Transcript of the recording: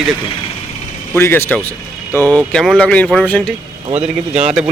দেখুন পুরী গেস্ট হাউসে। তো কেমন লাগলো ইনফরমেশনটি আমাদের কিন্তু জানাতে।